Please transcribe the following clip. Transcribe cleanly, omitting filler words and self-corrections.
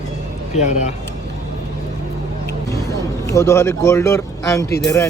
পেয়ারা। ও তো খালি গোল্ডর আংটি দেখরায়।